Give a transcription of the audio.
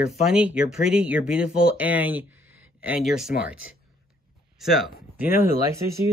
You're funny, you're pretty, you're beautiful, and you're smart. So, do you know who likes your shoes?